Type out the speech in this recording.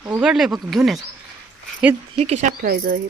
उघडले बघ, घेऊन यायचं. हे हे खिशात ठेवायचं हे.